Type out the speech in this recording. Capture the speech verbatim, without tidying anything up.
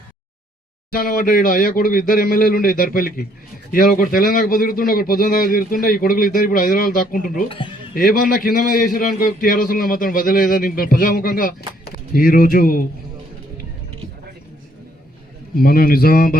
చాలా పడ్డాడు. ఈడ అయ్యా కొడుకు ఇద్దరు ఎమ్మెల్యేలు ఉండే దర్పల్లికి. ఇవాళ ఒకటి తెలంగాణకు తిరుగుతుండే, ఒకటి పొద్దున్న దాకా తిరుగుతుండే. ఈ కొడుకులు ఇద్దరు ఇప్పుడు హైదరాబాద్ దాక్కుంటుండ్రు. ఏమన్నా కింద మీద చేసారు అనుకో, టీఆర్ఎస్ మాత్రం వదిలేదని ప్రజాముఖంగా ఈరోజు మన నిజామాబాద్.